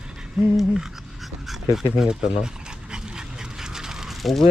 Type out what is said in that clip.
귀엽게 생겼다 너. 오구야.